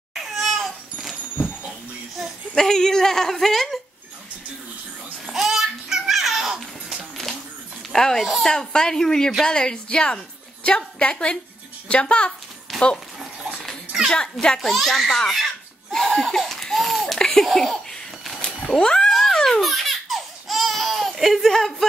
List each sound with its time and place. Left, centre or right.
0.1 s cat: centre
2.5 s a woman's voice: centre
5.2 s babbling: centre
7.9 s a woman's voice: centre
12.7 s a sound: centre
14.6 s speech: centre
18.4 s cat: centre
19.3 s laughter: centre